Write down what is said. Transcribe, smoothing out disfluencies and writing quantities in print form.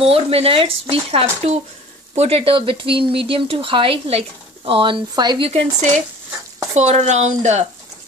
More minutes we have to put it between medium to high, like on 5 you can say, for around.